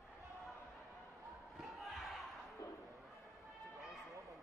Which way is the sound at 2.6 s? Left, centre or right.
Left.